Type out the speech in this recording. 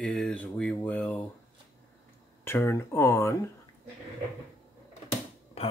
Is we will turn on.